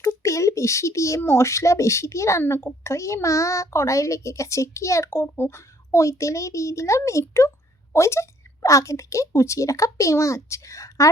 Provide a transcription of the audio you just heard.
একটু তেল বেশি দিয়ে, মশলা বেশি দিয়ে রান্না করতে হয়। এ মা, কড়াই লেগে গেছে, কি আর করবো। ওই তেলেই দিয়ে দিলাম একটু ওই যে আগে থেকে কুচিয়ে রাখা পেঁয়াজ। আর।